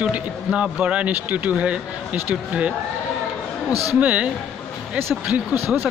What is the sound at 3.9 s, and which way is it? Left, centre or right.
Speech, centre.